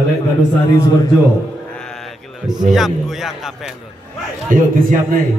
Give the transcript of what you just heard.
Balik Gandusari Sukorejo. Nah, iki lho, siap goyang kabeh lho. Ayo disiapne.